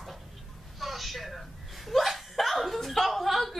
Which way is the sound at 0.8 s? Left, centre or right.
Centre.